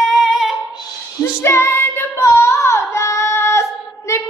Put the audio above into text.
The borders.